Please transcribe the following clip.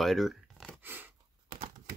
Spider.